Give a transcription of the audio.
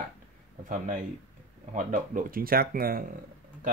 Sản phẩm này hoạt động độ chính xác cao.